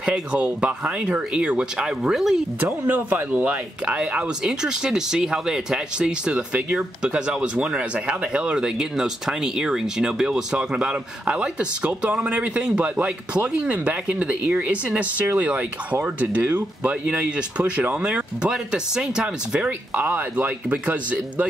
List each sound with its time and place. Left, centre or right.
0.0 s speech: centre
2.6 s speech: right